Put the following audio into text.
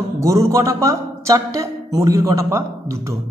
গরুর কটা পা? চারটে। মুরগির কটা পা? দুটো।